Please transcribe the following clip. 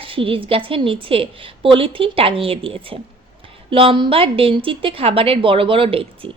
শিরিষ গাছের নিচে পলিথিন টাঙিয়ে দিয়েছে। লম্বা ডেঞ্চিতে খাবারের বড় বড় ডেকচি।